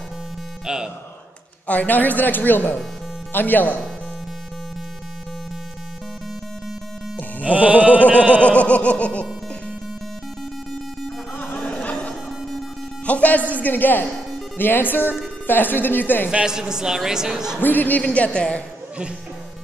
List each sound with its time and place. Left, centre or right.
0.7 s a woman's voice: centre
1.7 s speech: left
7.4 s music: right
8.1 s a sound: right
8.4 s speech: left
11.8 s music: left
13.0 s a woman's voice: left
16.4 s a woman's voice: centre
17.6 s speech: left
18.0 s speech: left